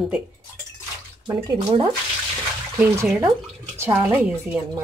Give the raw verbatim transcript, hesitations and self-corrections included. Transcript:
అంతే, మనకి ఇది కూడా క్లీన్ చేయడం చాలా ఈజీ అన్నమాట.